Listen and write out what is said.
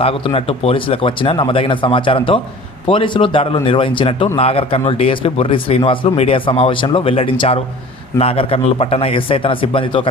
సాగుతున్నట్టు పోలీసులకు వచ్చిన నమ్మదగిన సమాచారంతో పోలీసులు దాడులు నిర్వహించినట్టు నాగర్ కర్నూలు డీఎస్పీ బుర్రి శ్రీనివాసులు మీడియా సమావేశంలో వెల్లడించారు. నాగర్ కర్నూలు పట్టణ ఎస్ఐ తన సిబ్బందితో